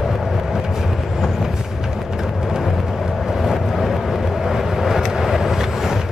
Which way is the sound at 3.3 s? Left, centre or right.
Centre.